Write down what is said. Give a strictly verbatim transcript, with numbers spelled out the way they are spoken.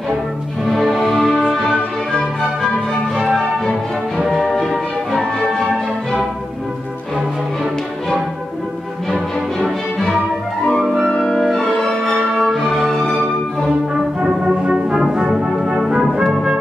(no speech)